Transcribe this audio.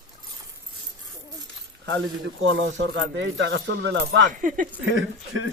খালি যদি কল সরকার দেয়, এই টাকা চলবে না, বাদ।